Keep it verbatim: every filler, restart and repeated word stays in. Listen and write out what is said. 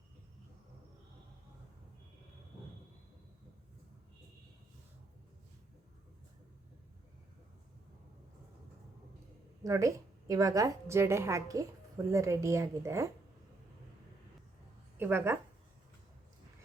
ನೋಡಿ, ಇವಾಗ ಜಡೆ ಹಾಕಿ ಫುಲ್ ರೆಡಿಯಾಗಿದೆ. ಇವಾಗ.